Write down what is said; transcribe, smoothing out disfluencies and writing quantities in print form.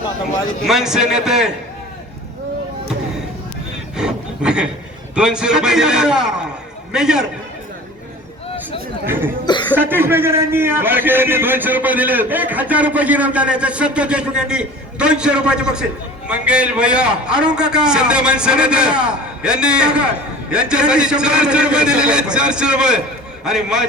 मनसे नेते 200 रुपये दिले. मेजर सतीश मेजर यांनी वाळके यांनी 200 रुपये दिले. 1000 रुपयाची इनाम देण्याचं. संतोष देशमुख यांनी 200 रुपयाचे बक्षीस. मंगेश भैया अरुण काका शिंदे मनसे नेते यांनी यांच्यासाठी 400 रुपये दिलेले आहेत, 400 रुपये. आणि.